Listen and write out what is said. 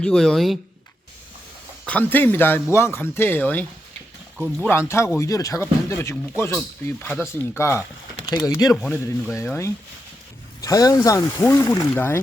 이거요. 감태입니다. 무한 감태예요. 그 물 안 타고 이대로 작업된 대로 지금 묶어서 받았으니까 저희가 이대로 보내드리는 거예요. 자연산 돌굴입니다.